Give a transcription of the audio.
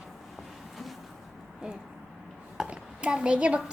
응. 나 4개밖에.